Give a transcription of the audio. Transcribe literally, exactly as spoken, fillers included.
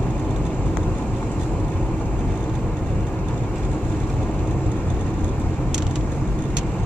(no speech)